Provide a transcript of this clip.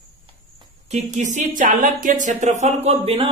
कि किसी चालक के क्षेत्रफल को बिना